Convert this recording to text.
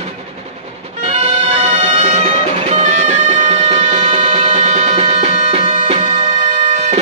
(no speech)